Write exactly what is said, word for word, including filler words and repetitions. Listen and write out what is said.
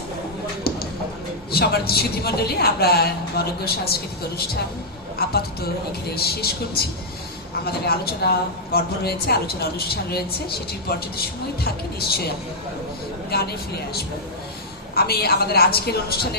সম্মানিত সুধীমণ্ডলী, আমরা মনোজ্ঞ সাংস্কৃতিক অনুষ্ঠান আপাতত এখানে শেষ করছি। আমাদের আলোচনা পর্ব রয়েছে, আলোচনা অনুষ্ঠান রয়েছে, সেটির পর যদি সময় থাকে নিশ্চয়ই আমি গানে ফিরে আসবো। আমি আমাদের আজকের অনুষ্ঠানের।